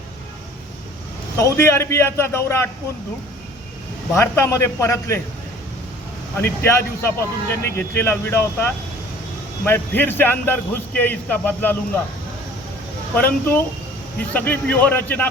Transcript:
Saudi अरेबियाचा दौरा आटपून भारतामध्ये परतले आणि त्या दिवसापासून त्यांनी घेतलेला विडा होता, "मैं फिर से अंदर घुस के इसका बदला लूंगा." परंतु ही सगळी व्यूहरचना.